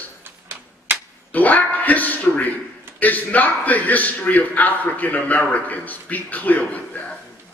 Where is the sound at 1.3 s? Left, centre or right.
Left.